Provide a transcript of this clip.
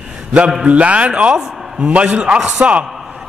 The land of Masjid al-Aqsa.